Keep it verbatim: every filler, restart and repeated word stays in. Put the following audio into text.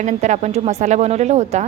नंतर आपण जो मसाला बनवलेला होता.